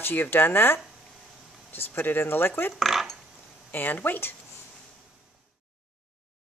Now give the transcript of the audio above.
After you've done that, just put it in the liquid and wait.